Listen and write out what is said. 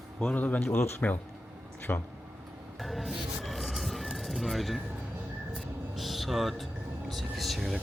Bu arada bence oda tutmayalım şu an. Günaydın. Saat 8 çeyrek.